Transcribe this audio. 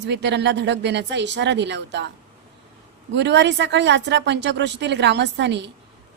वितरणला धडक देण्याचा इशारा दिला होता. गुरुवारी सकाळी आचरा पंचक्रोशीतील ग्रामस्थांनी.